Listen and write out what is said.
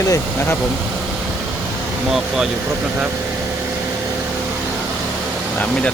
เลยนะครับผม หมอกก็อยู่ครบนะครับ น้ำไม่ได้